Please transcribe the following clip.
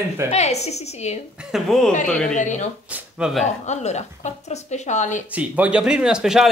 Sì. Molto carino. Carino. Vabbè. Oh, allora, 4 speciali. Sì, voglio aprire una speciale.